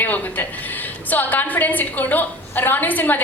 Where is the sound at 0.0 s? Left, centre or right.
Left.